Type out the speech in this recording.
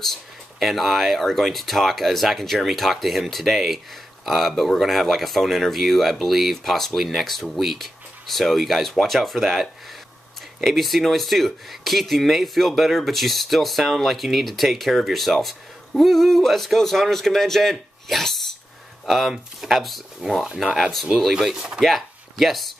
And I are going to talk. Zach and Jeremy talked to him today, but we're going to have like a phone interview, I believe, possibly next week. So you guys watch out for that. ABC Noise 2. Keith, you may feel better, but you still sound like you need to take care of yourself. Woohoo! West Coast Hunters Convention! Yes! Well, not absolutely, but yeah, yes.